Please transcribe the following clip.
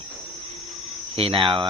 Khi nào.